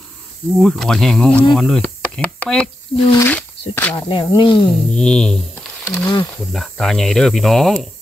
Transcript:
อุ้ย อ่อนแฮงเนาะ อ่อนๆ เลย แข็งเป๊ก ดู สุดยอดแล้วนี่ นี่ พุ่นนะ ตาใหญ่เด้อพี่น้อง